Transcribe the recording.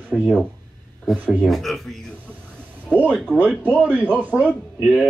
For you. Good for you. Good for you. Boy, great party, huh, Fred? Yeah.